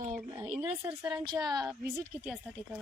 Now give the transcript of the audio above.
इंगळे सरांच्या व्हिजिट किती असतात एका?